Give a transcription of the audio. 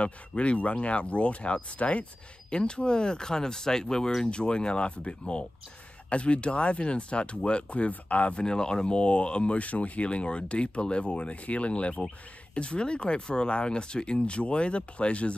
Of really wrung out, wrought out states into a kind of state where we're enjoying our life a bit more. As we dive in and start to work with vanilla on a more emotional healing or a deeper level and a healing level, it's really great for allowing us to enjoy the pleasures.